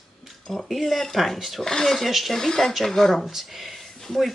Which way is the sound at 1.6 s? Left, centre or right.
Centre.